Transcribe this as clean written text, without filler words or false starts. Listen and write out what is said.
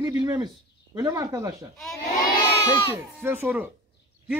Bilmemiz. Öyle mi arkadaşlar? Evet. Peki size soru.